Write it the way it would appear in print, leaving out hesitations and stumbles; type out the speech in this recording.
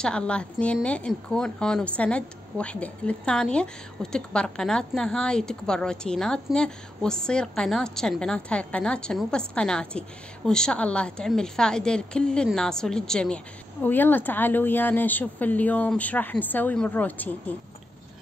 شاء الله اثنيننا نكون عون وسند وحدة للثانية، وتكبر قناتنا هاي وتكبر روتيناتنا وتصير قناة كان بنات، هاي قناة كان مو بس قناتي، وإن شاء الله تعمل فائدة لكل الناس وللجميع. ويلا تعالوا ويانا نشوف اليوم ايش راح نسوي من روتين.